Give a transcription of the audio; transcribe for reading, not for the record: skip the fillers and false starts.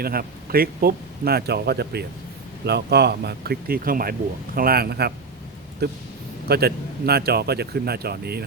นะครับ คลิกปุ๊บหน้าจอก็จะเปลี่ยน เราก็มาคลิกที่เครื่องหมายบวกข้างล่างนะครับ ตึ๊บก็จะหน้าจอก็จะขึ้นหน้าจอนี้